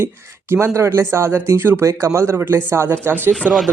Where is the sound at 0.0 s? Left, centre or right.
Right.